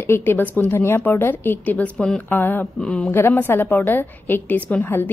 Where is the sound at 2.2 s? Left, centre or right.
Left.